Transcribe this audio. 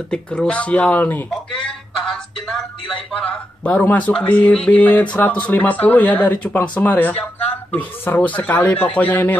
Detik krusial nih. Oke, tahan sejenak, delay parah. Baru masuk di beat 150 ya dari Cupang Semar ya. Wih, seru sekali pokoknya ini.